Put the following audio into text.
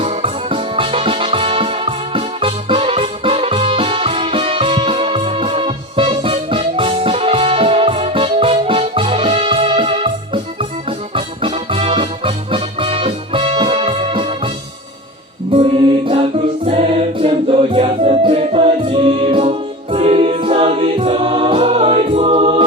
Ми також серцем до ясел припадімо, Христа вітаймо.